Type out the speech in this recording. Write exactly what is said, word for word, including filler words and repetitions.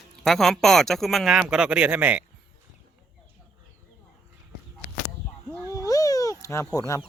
ผักหอมปอดเจ้าคือมางามกระดอกกระเดียดให้แม่ งามโพดงาม